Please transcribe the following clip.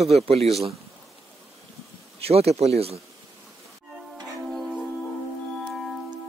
Туди полізла? Чого ти полізла?